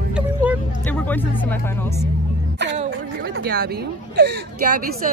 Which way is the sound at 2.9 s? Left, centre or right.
Right.